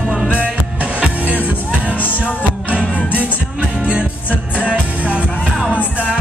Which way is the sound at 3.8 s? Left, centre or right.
Right.